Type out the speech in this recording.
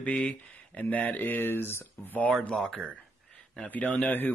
Be, and that is Vardlokkur. Now, if you don't know who